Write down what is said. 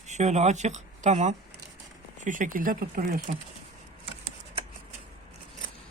Şöyle açık. Tamam. Şu şekilde tutturuyorsun.